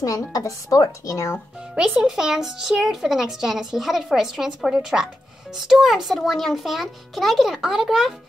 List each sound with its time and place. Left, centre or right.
0.0 s a woman's voice: left
1.8 s a child's voice: centre